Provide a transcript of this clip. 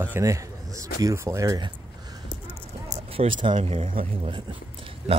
It's a beautiful area. First time here, but not.